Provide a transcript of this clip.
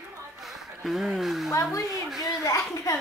Why would you do that?